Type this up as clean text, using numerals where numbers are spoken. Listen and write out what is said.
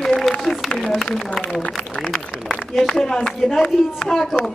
Dziękujemy wszystkim naszym mamom. Jeszcze raz Gennady Icchakow.